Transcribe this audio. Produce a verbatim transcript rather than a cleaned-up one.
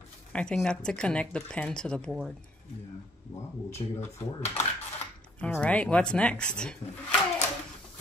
I think that's to connect the pen to the board. Yeah. Wow, we'll check it out forward. All right, what's next? Item.